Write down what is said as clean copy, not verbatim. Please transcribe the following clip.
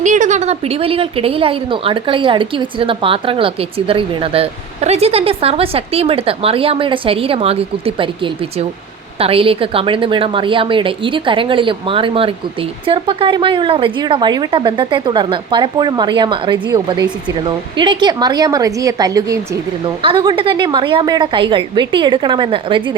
പിന്നീട് നടന്ന പിടിവലികൾക്കിടയിലായിരുന്നു അടുക്കളയിൽ അടുക്കി വെച്ചിരുന്ന പാത്രങ്ങളൊക്കെ ചിതറി വീണത്. റെജി തന്റെ സർവ്വശക്തിയും എടുത്ത് മറിയാമ്മയുടെ ശരീരമാകെ കുത്തി പരിക്കേൽപ്പിച്ചു. തറയിലേക്ക് കമിഴ്ന്നു വീണ മറിയാമ്മയുടെ ഇരു കരങ്ങളിലും മാറി മാറി കുത്തി. ചെറുപ്പക്കാരുമായുള്ള റെജിയുടെ വഴിവിട്ട ബന്ധത്തെ തുടർന്ന് പലപ്പോഴും മറിയാമ്മ റെജിയെ ഉപദേശിച്ചിരുന്നു. ഇടയ്ക്ക് മറിയാമ്മ റെജിയെ തല്ലുകയും ചെയ്തിരുന്നു. അതുകൊണ്ട് തന്നെ മറിയാമ്മയുടെ കൈകൾ വെട്ടിയെടുക്കണമെന്ന് റെജി